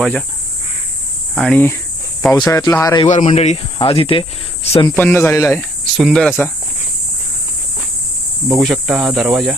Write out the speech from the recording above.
दरवाजा. आणि पावसाळ्यातला हा रविवार मंडळी आज इथे संपन्न झालेला आहे. सुंदर असा बघू शकता हा दरवाजा.